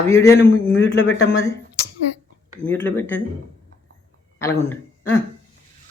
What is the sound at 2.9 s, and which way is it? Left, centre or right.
Speech, centre.